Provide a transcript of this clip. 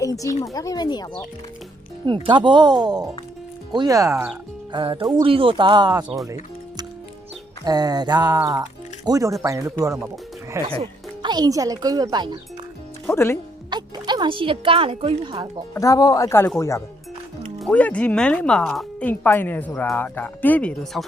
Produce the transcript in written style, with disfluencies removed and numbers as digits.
အိမ်ကြီးမှာတယောက်တည်းပဲနေရပေါ့။ ဟွန်းဒါပေါ့ကိုကြီးကအဲတူရီတော့သားဆိုတော့လေအဲဒါကိုကြီးတော့တဲ့ပိုင်တယ်လို့ပြောရတော့မှာပေါ့။ အဲ့အိမ်ကြီးကလည်းကိုကြီးပဲပိုင်တာ။ ဟုတ်တယ်လေ။ အဲ့မှာရှိတဲ့ကားကလည်းကိုကြီးဟာပေါ့။ ဒါပေါ့အဲ့ကလည်းကိုကြီးရပဲကိုကြီးကဒီမန်းလေးမှာအိမ်ပိုင်တယ်ဆိုတာဒါအပြေးပြေတော့ဆောက်။